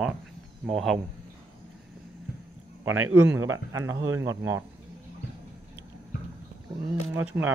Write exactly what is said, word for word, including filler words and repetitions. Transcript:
Màu hồng. Quả này ương rồi các bạn, ăn nó hơi ngọt ngọt. Cũng nói chung là.